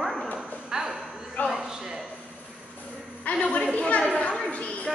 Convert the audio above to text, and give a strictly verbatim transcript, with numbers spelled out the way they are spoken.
Ow, this is my shit. I know, what if he had an allergy?